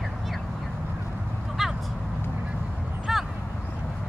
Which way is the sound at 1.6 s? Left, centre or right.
Centre.